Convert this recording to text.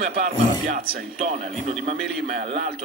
A Parma la piazza intona l'inno di Mameli, ma è all'alto.